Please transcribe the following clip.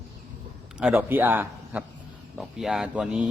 ดอก PR ครับ ดอก PR ตัวนี้